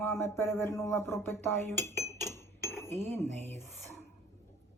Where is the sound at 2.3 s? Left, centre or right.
Centre.